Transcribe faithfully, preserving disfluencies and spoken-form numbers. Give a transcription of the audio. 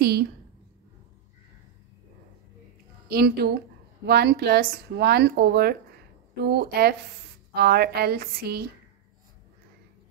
C into one plus one over two F R L C.